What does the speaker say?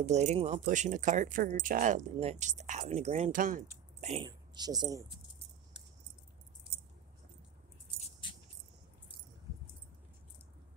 Rollerblading while pushing a cart for her child, and they're just having a grand time. Bam, Shazam.